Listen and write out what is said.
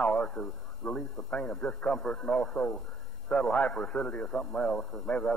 Hour to relieve the pain of discomfort and also settle hyperacidity or something else. Maybe that's